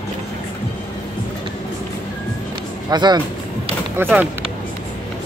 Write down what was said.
Asan? Alasan?